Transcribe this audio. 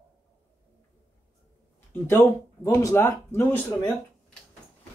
Então, vamos lá no instrumento.